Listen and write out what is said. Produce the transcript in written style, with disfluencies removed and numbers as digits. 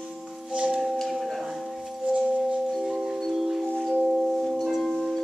Keep it up.